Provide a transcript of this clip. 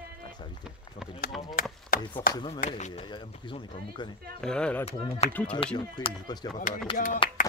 Ah, ça va vite, hein. Et forcément, mais en prison, on est quand même boucané. Et ouais, là, pour remonter tout, t'imagines? Après, je pense qu'il va pas faire la course.